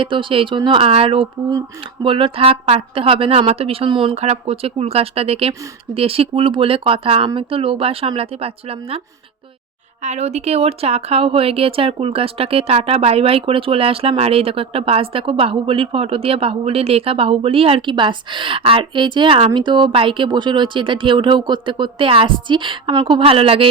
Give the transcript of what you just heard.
তো সেই জন্য আর অপু বললো থাক পারতে হবে না, আমার তো ভীষণ মন খারাপ করছে কুল গাছটা দেখে, দেশি কুল বলে কথা, আমি তো লোভ আর সামলাতে পারছিলাম না। তো আর ওদিকে ওর চা খাওয়া হয়ে গিয়েছে, আর কুল গাছটাকে tata bye bye করে চলে আসলাম। আর এই দেখো একটা বাস, দেখো বাহুবলীর ফটো দিয়ে বাহুবলী লেখা, বাহুবলী আর কি বাস। আর এই যে আমি তো বাইকে বসে রয়েছি, এটা ঢেউ ঢেউ করতে করতে আসছি, আমার খুব ভালো লাগে।